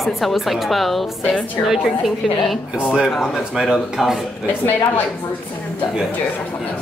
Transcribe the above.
Since I was like 12, so no drinking for me. It's the one that's made out of carbon. It's made out of like roots and dirt or something.